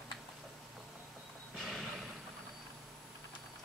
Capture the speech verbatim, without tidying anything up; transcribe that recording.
(no speech)